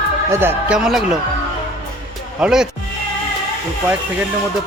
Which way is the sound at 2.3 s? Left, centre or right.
Centre.